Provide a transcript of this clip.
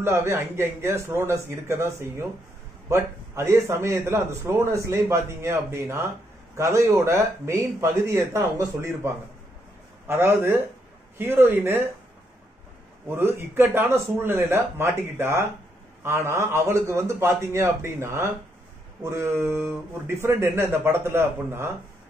ஃபுல்லாவே அங்கங்க ஸ்லோனஸ் இருக்க தான் செய்யும். பட் அதே சமயத்தில் அந்த ஸ்லோனஸ்லையும் பார்த்தீங்க அப்படின்னா கதையோட மெயின் பகுதியை தான் அவங்க சொல்லியிருப்பாங்க. அதாவது ஹீரோயின் ஒரு இக்கட்டான சூழ்நிலையில மாட்டிக்கிட்டா, ஆனா அவளுக்கு வந்து பாத்தீங்க அப்படின்னா ஒரு டிஃப்ரெண்ட் என்ன இந்த படத்துல அப்படின்னா,